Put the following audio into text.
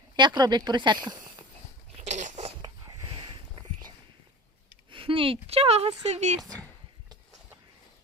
Як роблять поросятка? Нічого собі.